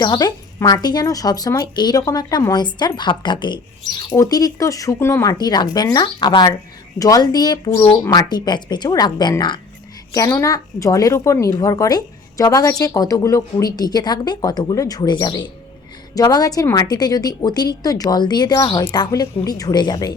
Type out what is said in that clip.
হবে মাটি যেন সবসময় এইরকম একটা ময়েশ্চার ভাব থাকে। অতিরিক্ত শুকনো মাটি রাখবেন না, আবার জল দিয়ে পুরো মাটি প্যাচপেচেও রাখবেন না, কেননা জলের উপর নির্ভর করে জবা গাছে কতগুলো কুড়ি টিকে থাকবে, কতগুলো ঝরে যাবে। জবা গাছের মাটিতে যদি অতিরিক্ত জল দিয়ে দেওয়া হয় তাহলে কুড়ি ঝরে যাবে।